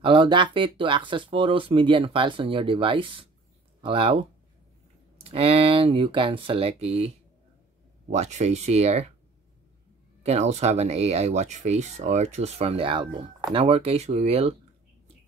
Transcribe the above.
Allow Dafit to access photos, media, and files on your device. Allow. And you can select a watch face here. You can also have an AI watch face or choose from the album. In our case, we will